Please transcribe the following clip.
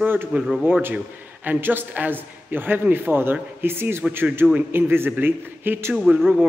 Spirit will reward you. And just as your Heavenly Father, He sees what you're doing invisibly, He too will reward.